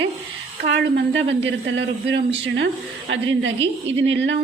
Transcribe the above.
ಕಾಳು ಮಂದ ಬಂದಿರುತ್ತಲ್ಲ ರುಬ್ಬಿರೋ ಮಿಶ್ರಣ, ಅದರಿಂದಾಗಿ ಇದನ್ನೆಲ್ಲ.